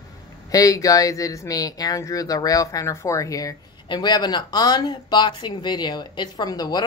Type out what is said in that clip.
Hey guys, it is me, Andrew the Railfanner 4 here, and we have an unboxing video. It's from the